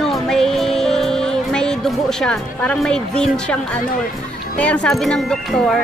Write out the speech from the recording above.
May dugo siya. Parang may vein siyang ano. Kaya ang sabi ng doktor,